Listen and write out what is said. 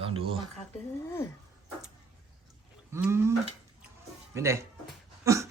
ลองดู มาคักเด้อ เป็นไง